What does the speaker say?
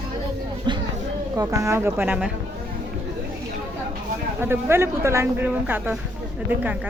Kokang ao gípénamé. Odok bélé putolang gírum kato. Édé kangkan.